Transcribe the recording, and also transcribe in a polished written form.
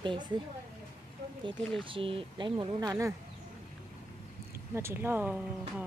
Bể xứ chị thì chỉ lấy một lúc nào nè mà chỉ lo.